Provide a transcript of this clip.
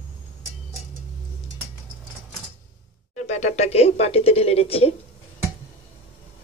ব্যাটারটাকে বাটিতে ঢেলে নিচ্ছি।